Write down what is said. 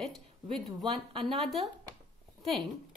With one another thing.